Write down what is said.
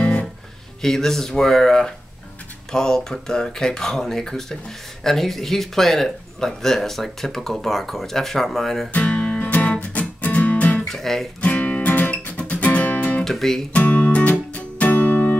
This is where Paul put the capo on the acoustic, and he's playing it like this, like typical bar chords, F sharp minor to A to B.